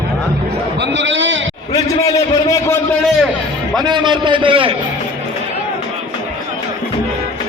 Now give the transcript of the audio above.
ಬಂಧುಗಳೇ, ಬ್ರಿಡ್ಜ್ ಮೇಲೆ ಬರಬೇಕು ಅಂತೇಳಿ ಮನವಿ ಮಾಡ್ತಾ ಇದ್ದೇವೆ.